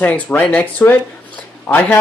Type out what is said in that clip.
Tanks right next to it. I have